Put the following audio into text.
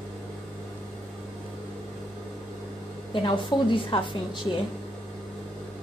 Then I'll fold this half inch here.